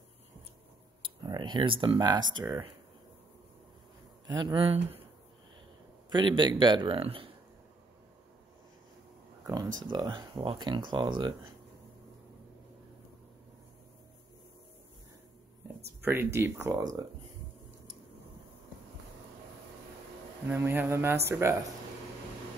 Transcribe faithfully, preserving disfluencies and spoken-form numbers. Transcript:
All right, here's the master bedroom. Pretty big bedroom. Going to the walk-in closet. It's a pretty deep closet. And then we have the master bath.